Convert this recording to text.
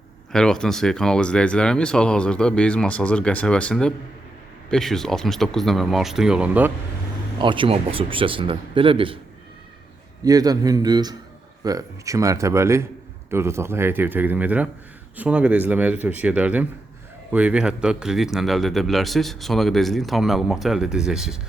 Hər vaxtınız xeyir kanal izləyicilərimiz, hal-hazırda biz Masazır qəsəbəsində 569 nömrə marşrutun yolunda Hakim Abbasov küçəsində belə bir yerdən hündür və 2 mərtəbəli 4 otaqlı həyət evi təqdim edirəm. Sona qədər izləməyi tövsiyə edərdim. Bu evi hətta kreditlə də əldə edə bilərsiniz. Sona qədər izləyin, tam məlumatı əldə edəcəksiniz.